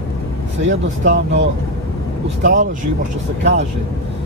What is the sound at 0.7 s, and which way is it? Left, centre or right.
Speech, right.